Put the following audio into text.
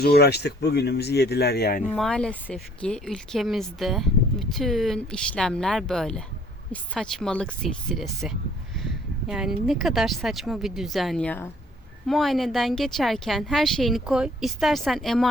Uğraştık, bugünümüzü yediler yani. Maalesef ki ülkemizde bütün işlemler böyle. Bir saçmalık silsilesi. Yani ne kadar saçma bir düzen ya. Muayeneden geçerken her şeyini koy. İstersen MR.